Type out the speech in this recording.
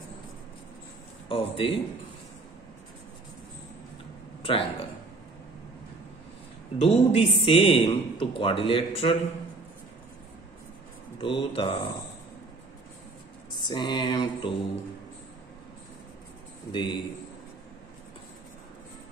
Of the triangle. Do the same to quadrilateral. Do the same to the